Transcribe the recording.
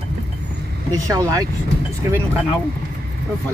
Deixar o like, se inscrever no canal. Eu falei.